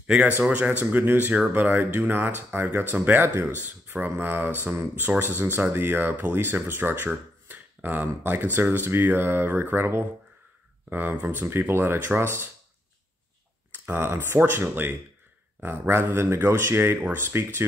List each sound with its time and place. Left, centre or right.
0.0 s speech: centre; by 12.4 s right
13.8 s speech: right